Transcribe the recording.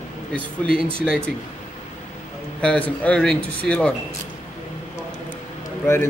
Is fully insulating. Has an O-ring to seal on. Right in.